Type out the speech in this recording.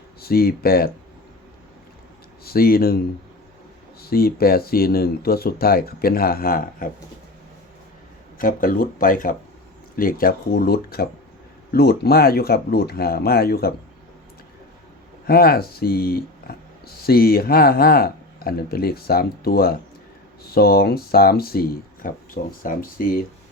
48 41 48 41 ตัวสุดท้ายก็เป็น55ครับ ครับก็หลุดไปครับ เลขจับคู่หลุดครับ รูดมาอยู่ครับรูดหามาอยู่ครับ 5 4 4 5 5อันนั้นเป็นเลข3ตัว2 3 4ครับ2 3 4